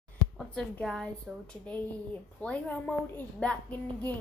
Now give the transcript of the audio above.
What's up, guys? So today, Playground mode is back in the game.